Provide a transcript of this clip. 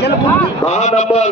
10 number.